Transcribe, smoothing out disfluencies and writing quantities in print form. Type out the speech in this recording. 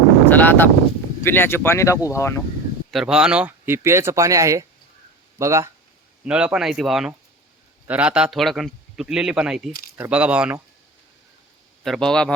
चला, आता पिण्याचे पाणी दाखवू भावानो. तर भावानो, ही पियाचं पाणी आहे बघा, नळ पण आहे ती भावानो. तर आता थोडं कण तुटलेली पण आहे ती. तर बघा भावानो, तर बघा.